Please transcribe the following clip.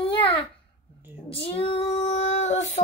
や重曹。